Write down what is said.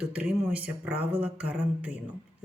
Дотримуюся правила карантину.